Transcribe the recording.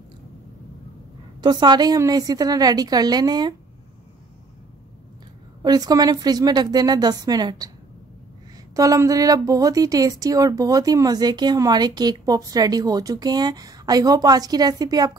तो सारे ही हमने इसी तरह रेडी कर लेने हैं और इसको मैंने फ्रिज में रख देना है 10 मिनट। तो अल्हम्दुलिल्लाह बहुत ही टेस्टी और बहुत ही मज़े के हमारे cake pops ready हो चुके हैं। I hope आज की रेसिपी आपको।